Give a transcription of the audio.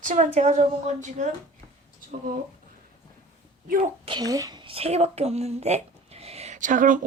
하지만 제가 접은 건 지금 저거 이렇게 세 개밖에 없는데, 자, 그럼.